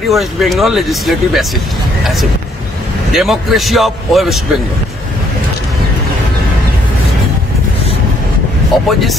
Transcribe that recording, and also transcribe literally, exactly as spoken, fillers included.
West Bengal Legislative Assembly, democracy of West Bengal. Opposition.